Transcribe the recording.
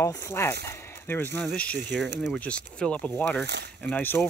All flat. There was none of this shit here, and they would just fill up with water and ice over.